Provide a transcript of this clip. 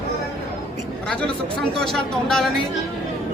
ప్రజలు సుఖ సంతోషాలతో ఉండాలని.